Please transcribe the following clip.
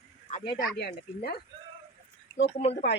ആദ്യമായിട്ട് അവിടെയാണ്. പിന്നെ നോക്കുമ്പോൾ.